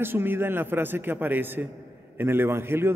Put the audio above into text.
Resumida en la frase que aparece en el Evangelio.